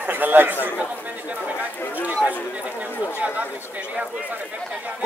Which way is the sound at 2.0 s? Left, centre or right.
Right.